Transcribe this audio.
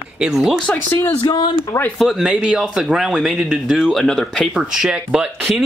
It looks like Cena's gone. Right foot maybe off the ground. We may need to do another paper check, but Kenny